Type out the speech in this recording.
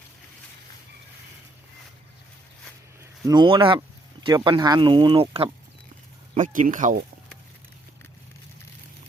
หนูนะครับ เจอปัญหาหนูนกครับ มากินเขาว